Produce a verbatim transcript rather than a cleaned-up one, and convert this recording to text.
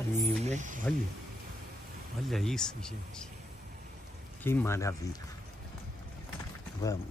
Caminho, né? Olha, olha isso, gente. Que maravilha. Vamos.